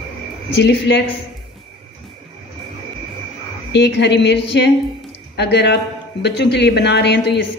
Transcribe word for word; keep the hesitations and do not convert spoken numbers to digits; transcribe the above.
Chilli flakes, एक हरी मिर्च है। अगर आप बच्चों के लिए बना रहे हैं तो ये।